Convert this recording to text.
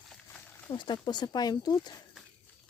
Ось так посипаємо тут.